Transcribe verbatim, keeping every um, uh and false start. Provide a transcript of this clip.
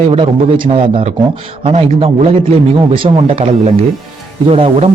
விட ரொம்பவே சின்னதாக தான் இருக்கும். ஆனால் இதுதான் உலகத்திலே மிகவும் விஷம் கொண்ட கடல் விலங்கு. இதோட உடம்பு.